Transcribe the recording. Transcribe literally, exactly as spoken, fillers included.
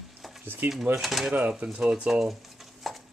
Just keep mushing it up until it's all.